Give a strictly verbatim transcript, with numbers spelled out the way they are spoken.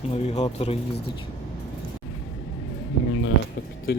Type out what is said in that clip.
Навігатора їздить. Да, капіталізм.